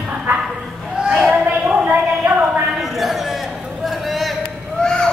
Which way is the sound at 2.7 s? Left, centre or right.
Centre.